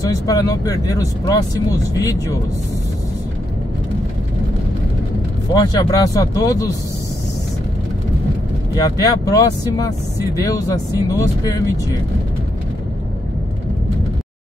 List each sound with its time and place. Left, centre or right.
0.0 s speech: centre
5.5 s speech: centre
8.7 s speech: centre